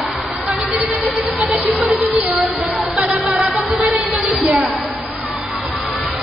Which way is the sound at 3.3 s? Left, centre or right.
Centre.